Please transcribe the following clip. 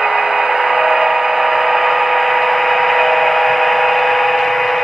(no speech)